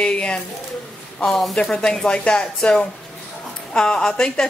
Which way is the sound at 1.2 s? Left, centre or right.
Centre.